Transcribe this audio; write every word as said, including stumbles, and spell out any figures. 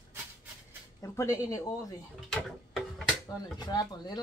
And put it in the oven. Gonna drop a little.